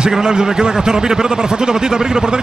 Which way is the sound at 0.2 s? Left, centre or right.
Right.